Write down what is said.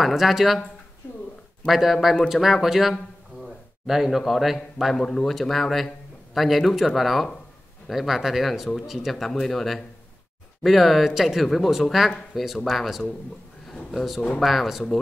Nó ra chưa? Bài 1.out có chưa? Đây nó có đây, bài 1 lúa.out đây. Ta nháy đúp chuột vào đó. Đấy, và ta thấy rằng số 980 nó ở đây. Bây giờ chạy thử với bộ số khác, với số 3 và số 3 và số 4.